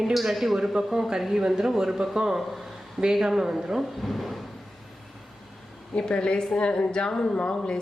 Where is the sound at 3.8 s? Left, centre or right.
Centre.